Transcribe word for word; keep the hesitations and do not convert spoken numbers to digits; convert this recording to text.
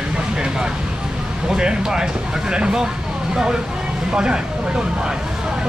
两百四两百，五个两百，六个两百，两百好了，两百啥？我咪倒两百。